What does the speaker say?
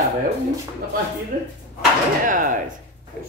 É um na partida, R$10.